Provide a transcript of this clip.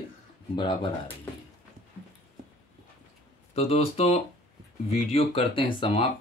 बराबर आ रही है। तो दोस्तों वीडियो करते हैं समाप्त।